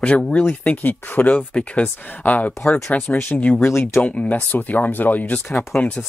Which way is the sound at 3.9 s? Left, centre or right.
Left.